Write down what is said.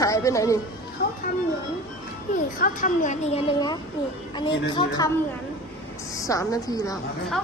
หายไปไหนนี่ เขาทำเหมือน นี่เขาทำเหมือนอีกอันหนึ่งนะนี่ อันนี้เขาทำเหมือน 3 นาทีแล้ว เขา